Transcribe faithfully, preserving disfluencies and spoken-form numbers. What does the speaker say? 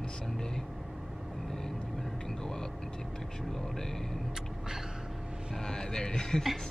Sunday, and then you and her can go out and take pictures all day. And uh, there it is.